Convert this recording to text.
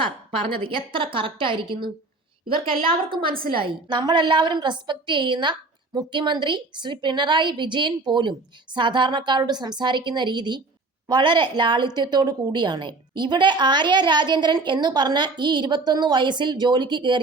പറഞ്ഞത് എത്ര കറക്റ്റായിരിക്കുന്നു. ഇവർക്കെല്ലാവർക്കും മനസ്സിലായി. നമ്മളെല്ലാവരും റെസ്പെക്ട് ചെയ്യുന്ന മുഖ്യമന്ത്രി ശ്രീ പിണറായി വിജയൻ പോലും സാധാരണക്കാരോട് സംസാരിക്കുന്ന രീതി വളരെ ലാളിത്യത്തോടു കൂടിയാണ്. ഇവിടെ ആര്യ രാജേന്ദ്രൻ എന്ന് പറഞ്ഞ ഈ 21 വയസ്സിൽ ജോലിക്ക് കയറി.